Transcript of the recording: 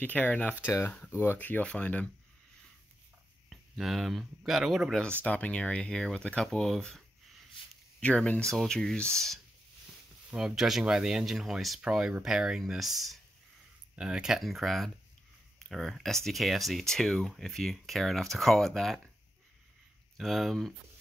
You care enough to look, you'll find them. Got a little bit of a stopping area here with a couple of German soldiers, well, judging by the engine hoist, probably repairing this Kettenkrad, or SdKfz 2, if you care enough to call it that.